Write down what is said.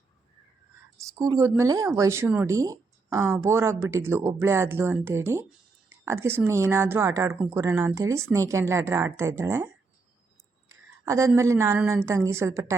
ಸ್ಕೂಲ್ಗೆ ಹೋದ್ಮೇಲೆ ವೈಶು ನೋಡಿ ಬೋರ್ ಆಗಿಬಿಟ್ಟಿದ್ಲು, ಒಬ್ಬಳೇ ಆದ್ಲು ಅಂತೇಳಿ. ಅದಕ್ಕೆ ಸುಮ್ಮನೆ ಏನಾದರೂ ಆಟ ಆಡ್ಕೊಂಡು ಕೂರೋಣ ಅಂಥೇಳಿ snake and ladder ಆಡ್ತಾ ಇದ್ದಾಳೆ. ಅದಾದಮೇಲೆ ನಾನು ನನ್ನ ತಂಗಿ ಸ್ವಲ್ಪ.